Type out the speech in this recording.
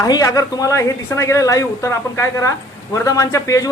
नाही, अगर तुम्हाला हे दिसना गेलं लाईव्ह, तर आपण काय करा, वर्धमानच्या पेजवर.